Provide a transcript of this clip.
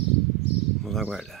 Vamos aguardar.